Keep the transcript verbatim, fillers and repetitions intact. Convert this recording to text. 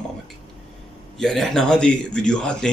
امامك. يعني إحنا هذه فيديوهاتنا.